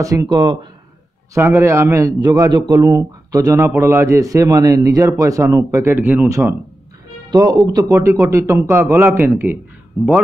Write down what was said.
ଚାଷୀଙ୍କ ସାଙ୍ଗରେ ଆମେ ଯୋଗାଯୋଗ କଲୁ ତ ଜଣା ପଡ଼ଲା ଯେ ସେମାନେ ନିଜର ପଇସାନୁ ପ୍ୟାକେଟ୍ ଘିନୁଛନ୍। ତ ଉକ୍ତ କୋଟି କୋଟି ଟଙ୍କା ଗଲା କେନକେ? ବଡ଼।